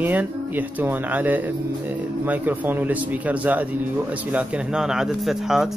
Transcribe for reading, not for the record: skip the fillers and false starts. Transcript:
يحتوون على الميكروفون وال speaker زائد ال USB، لكن هنا عدد فتحات.